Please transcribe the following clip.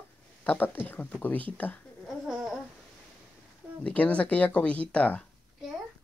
Tápate con tu cobijita. ¿De quién es aquella cobijita? ¿Qué?